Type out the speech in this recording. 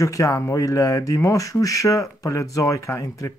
Giochiamo il Dimosuchus Paleozoica in 3.